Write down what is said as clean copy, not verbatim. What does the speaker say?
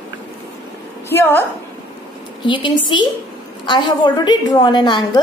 Here you can see I have already drawn an angle.